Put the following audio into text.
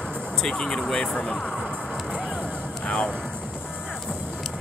Taking it away from him. Ow.